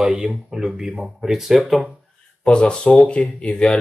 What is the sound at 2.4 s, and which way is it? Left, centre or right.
Speech, left.